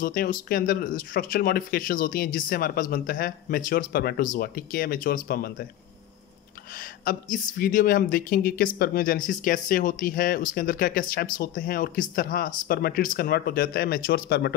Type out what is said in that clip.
होते हैं उसके अंदर स्ट्रक्चरल मॉडिफिकेशंस होती हैं जिससे हमारे पास बनता है मैच्योर स्पर्मेटोजोआ, ठीक है, मैच्योर स्पर्म बनता है। अब इस वीडियो में हम देखेंगे कि स्पर्मियोजेनेसिस कैसे होती है, उसके अंदर क्या क्या स्टेप्स होते हैं और किस तरह स्पर्मेटिड्स कन्वर्ट हो जाता है मैच्योर।